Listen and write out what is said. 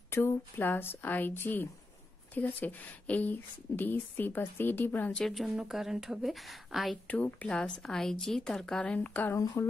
2 plus IG, ঠিক আছে? এই ডিসি বা সিডি ব্রাঞ্চের জন্য কারেন্ট হবে I2 plus IG। তার কারণ হলো